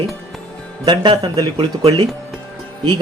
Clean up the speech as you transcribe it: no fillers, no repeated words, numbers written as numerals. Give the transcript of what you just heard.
ದಂಡಾಸನದಲ್ಲಿ ಕುಳಿತುಕೊಳ್ಳಿ. ಈಗ.